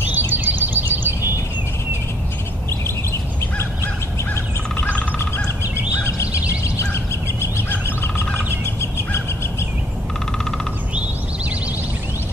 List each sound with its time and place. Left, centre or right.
0.3 s a sound: right
3.1 s bird: left
4.7 s bird: left
7.5 s bird: left